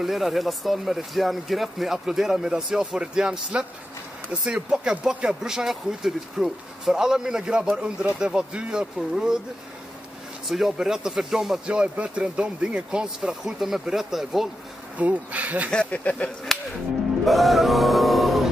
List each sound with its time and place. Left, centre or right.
0.0 s speech: centre
10.5 s speech: centre
11.7 s speech: centre
15.0 s bee: right
15.7 s speech: centre
16.5 s whip: centre
17.2 s music: centre